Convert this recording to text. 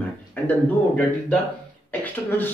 And the node, that is the external.